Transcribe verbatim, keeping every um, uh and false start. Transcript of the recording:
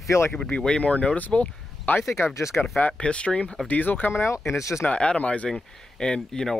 Feel like it would be way more noticeable. I think I've just got a fat piss stream of diesel coming out and it's just not atomizing and, you know,